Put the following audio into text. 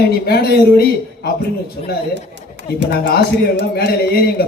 நீ மேடை ஏறுவடி அப்படின்னு சொன்னாரு. இப்ப நாங்க ஆசிரியர்கள்லாம் மேடையில ஏறி எங்க